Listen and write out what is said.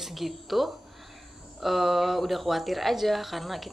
Segitu udah khawatir aja karena kita.